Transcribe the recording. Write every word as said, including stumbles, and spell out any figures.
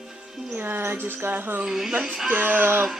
Yeah, I just got home. I'm still.